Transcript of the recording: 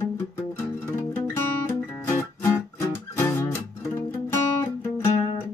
(no speech)